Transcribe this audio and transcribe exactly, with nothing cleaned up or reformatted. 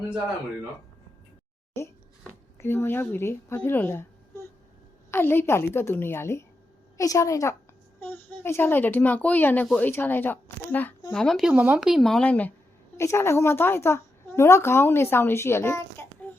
မင်းစားလိုက်မလို့နော် ကလေးမရောက်ပြီလေဘာဖြစ်လို့လဲအဲ့လိပ်ပြလေးတွတ်သူနေရလေအိတ်ချလိုက်တော့အိတ်ချလိုက်တော့ဒီမှာကိုကြီးရနဲ့ကိုအိတ်ချလိုက်တော့လာဘာမှမပြုတ်မမပြီးမောင်းလိုက်မယ်အိတ်ချလိုက်ဟိုမှာသွားအိတ်သွားနိုတော့ခေါင်းနေဆောင်နေရှိရလေ။